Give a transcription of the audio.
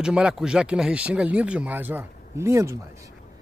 De maracujá aqui na Restinga, lindo demais, ó. Lindo demais.